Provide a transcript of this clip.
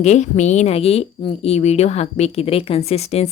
ಮೇಯ್ನಾಗಿ ಈ video ಹಾಕಬೇಕಿದ್ರೆ consistency.